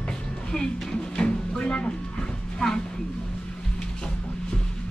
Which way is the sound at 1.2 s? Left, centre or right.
Left.